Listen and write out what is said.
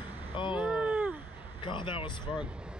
Oh, God, that was fun.